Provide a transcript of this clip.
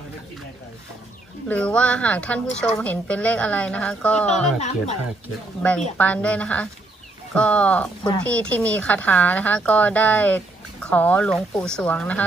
หรือว่าหากท่านผู้ชมเห็นเป็นเลขอะไรนะคะ ก็ 57 57 แบ่งปันด้วยนะคะ ก็คุณพี่ที่มีคาถานะคะ ก็ได้ขอหลวงปู่สวงนะคะ